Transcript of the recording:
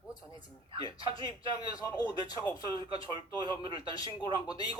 전해집니다. 예, 차주 입장에서는 내 차가 없어지니까 절도 혐의를 일단 신고를 한 건데 이거.